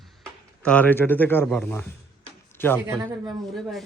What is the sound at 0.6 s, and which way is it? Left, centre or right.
A man's voice, centre.